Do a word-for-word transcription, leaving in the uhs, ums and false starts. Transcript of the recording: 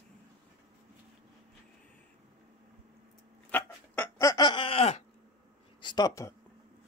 Ah, ah, ah, ah, ah. Stop that.